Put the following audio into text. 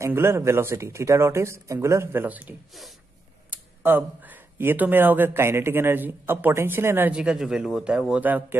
Angular velocity, theta dot is angular velocity. अब ये तो मेरा हो गया काइनेटिक एनर्जी। अब पोटेंशियल एनर्जी का जो वैल्यू होता है वो होता है।